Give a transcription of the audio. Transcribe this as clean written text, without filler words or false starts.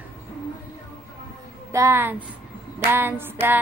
Dance, dance, dance.